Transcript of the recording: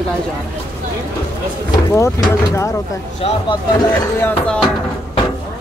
लगाया जा रहा है, बहुत ही मज़ेदार होता है।